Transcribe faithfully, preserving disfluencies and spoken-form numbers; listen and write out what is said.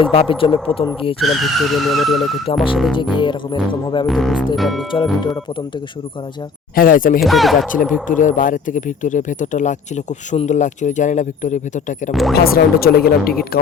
বাপের জন্য প্রথম গিয়েছিলাম ভিক্টোরিয়া মেমোরিয়ালে ঘুরতে। আমার সাথে যে গিয়ে এরকম এরকম হবে আমি তো বুঝতেই পারিনি। চলো, ভিডিওটা প্রথম থেকে শুরু করা যাক। হ্যাঁ গাইস, আমি হেঁটে হেঁটে যাচ্ছিলাম ভিক্টোরিয়ার বাইরের থেকে। ভিক্টোরিয়ার ভেতরটা লাগছিল খুব সুন্দর লাগছিল। জানি না ভিক্টোরিয়ার ভেতরটা কিরকম। ফার্স্ট রাউন্ডে চলে গেলাম টিকিট।